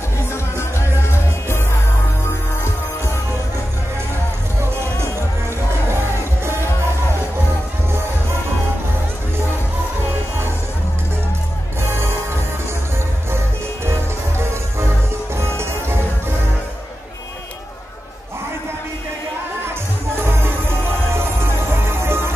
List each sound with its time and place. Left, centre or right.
0.3 s music: left
14.4 s music: right
21.8 s music: right